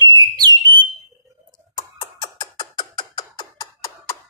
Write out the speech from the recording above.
(no speech)